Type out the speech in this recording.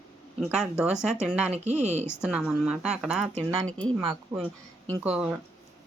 ఇంకా దోశ తినడానికి ఇస్తున్నాం అన్నమాట. అక్కడ తినడానికి మాకు ఇంకో.